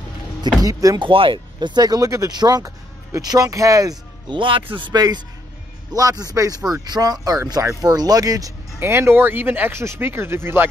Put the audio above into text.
to keep them quiet. Let's take a look at the trunk. The trunk has lots of space for trunk, or I'm sorry, for luggage and or even extra speakers if you'd like.